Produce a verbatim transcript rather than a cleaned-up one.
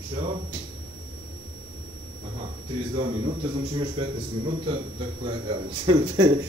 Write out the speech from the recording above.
Aha, trideset dva minuta, znači imaš petnaest minuta, dakle, evo.